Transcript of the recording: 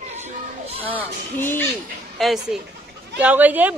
हाँ, घी, ऐसे। क्या होगा ये?